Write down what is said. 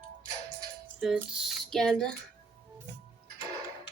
Evet, geldi.